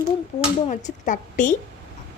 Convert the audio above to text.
பூண்டும் வச்சு தட்டி.